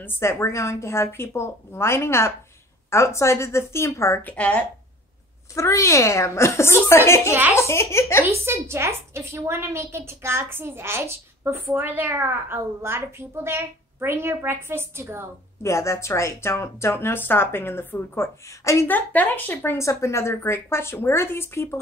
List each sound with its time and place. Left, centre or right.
0.0 s speech: left
4.2 s a woman's voice: centre
5.5 s speech: left
8.3 s a woman's voice: right
15.6 s speech: left
18.9 s speech: left